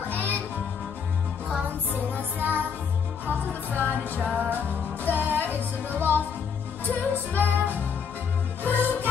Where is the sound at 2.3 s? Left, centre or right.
Right.